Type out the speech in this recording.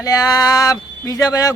અલ્યા, બીજા બધા.